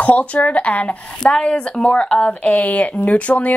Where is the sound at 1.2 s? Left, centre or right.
Centre.